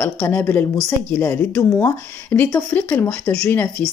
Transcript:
القنابل المسيلة للدموع لتفريق المحتجين في.